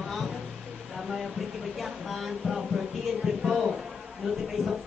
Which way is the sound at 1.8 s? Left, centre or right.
Centre.